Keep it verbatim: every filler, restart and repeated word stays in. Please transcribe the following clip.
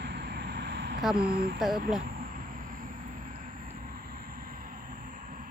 คำเติบละ